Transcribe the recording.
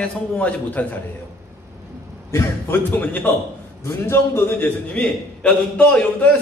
성공하지 못한 사례예요. 보통은요, 눈 정도는 예수님이 야, 눈 떠! 이러면 떠요.